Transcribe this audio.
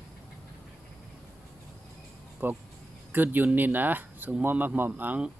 Po kưt unit na, sung hmom a hmom ang.